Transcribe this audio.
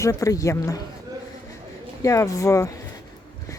Приємно. Я в